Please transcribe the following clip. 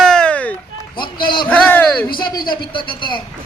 ಮಕ್ಕಳ ಮನಸ್ಸಿನಲ್ಲಿ ವಿಷ ಬೀಜ ಬಿತ್ತಕ್ಕಂಥ.